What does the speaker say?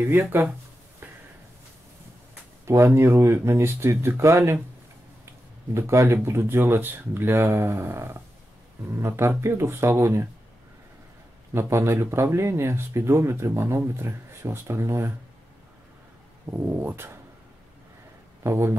Ивеко. Планирую нанести декали. Декали буду делать на торпеду в салоне, на панель управления, спидометры, манометры, все остальное. Вот. Довольно.